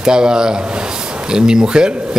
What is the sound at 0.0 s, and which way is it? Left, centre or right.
Speech, centre.